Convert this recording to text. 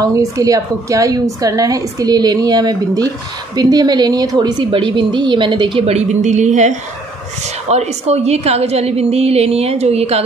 इसके लिए आपको क्या यूज़ करना है, इसके लिए लेनी है हमें बिंदी। बिंदी हमें लेनी है थोड़ी सी बड़ी बिंदी। ये मैंने देखिए बड़ी बिंदी ली है और इसको ये कागज़ वाली बिंदी ही लेनी है। जो ये कागज़